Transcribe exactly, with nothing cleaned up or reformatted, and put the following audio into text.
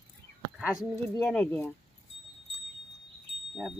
खास म्हणजे बिया नाही त्या.